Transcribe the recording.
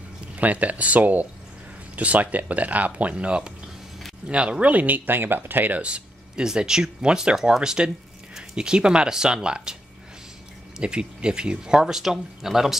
Plant that in the soil, just like that, with that eye pointing up. Now, the really neat thing about potatoes is that once they're harvested, you keep them out of sunlight. If you harvest them and let them